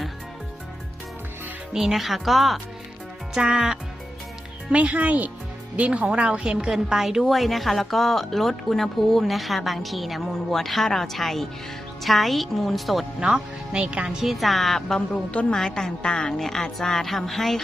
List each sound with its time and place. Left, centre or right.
1.7 s a woman's voice: centre
3.3 s speech: centre
4.7 s a woman's voice: right; by 13.1 s centre
13.1 s speech: centre
14.2 s a woman's voice: centre
15.1 s a woman's voice: left
15.5 s a woman's voice: centre